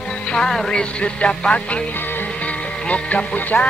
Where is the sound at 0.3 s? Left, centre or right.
Centre.